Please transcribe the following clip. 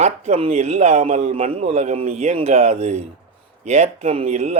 மாற்றம் இல்லாமல் மண்ணுலகம் இயங்காது. ஏற்றம்.